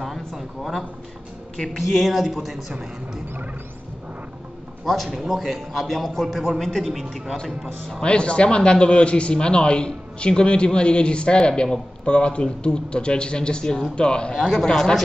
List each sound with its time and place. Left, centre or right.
0.0 s a man's voice: centre
4.8 s a man's voice: centre
8.0 s a man's voice: left